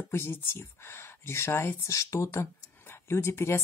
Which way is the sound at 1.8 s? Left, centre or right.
Left.